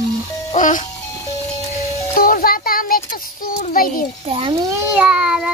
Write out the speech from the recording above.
তোর পাতা আমি একটা সুর বাই দিতে আমি।